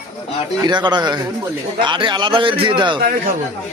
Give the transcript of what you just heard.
কিরা কটা আটে আলাদা করে দিয়ে দাও।